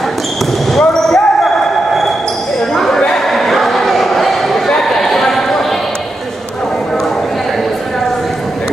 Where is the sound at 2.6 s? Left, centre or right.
Centre.